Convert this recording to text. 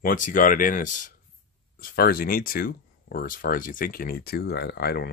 Once you got it in as far as you need to, or as far as you think you need to, I don't